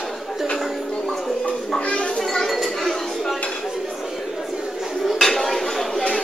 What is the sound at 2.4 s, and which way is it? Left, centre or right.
Clink, centre.